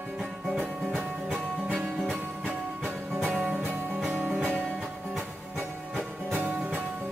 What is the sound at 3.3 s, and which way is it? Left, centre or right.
Music, right.